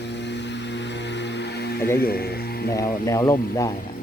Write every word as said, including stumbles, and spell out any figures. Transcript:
เขาจะอยู่แนวแนวร่มได้ฮะ